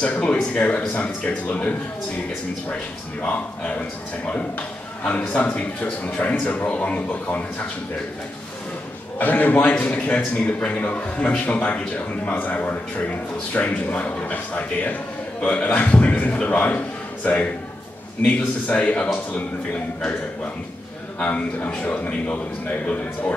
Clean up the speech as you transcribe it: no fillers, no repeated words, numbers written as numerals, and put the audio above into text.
So a couple of weeks ago, I decided to go to London to get some inspiration for some new art. I went to the Tate Modern, and I decided to be productive on the train, so I brought along a book on attachment theory with me. I don't know why it didn't occur to me that bringing up emotional baggage at 100 miles an hour on a train full of strangers might not be the best idea, but at that point I was in for the ride. So, needless to say, I got to London feeling very overwhelmed, and I'm sure as many Northerners know, London is already